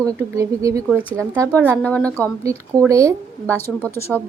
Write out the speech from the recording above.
একটু gravy gravy করেছিলাম। তারপর রান্নাবান্না কমপ্লিট করে বাসনপত্র সব।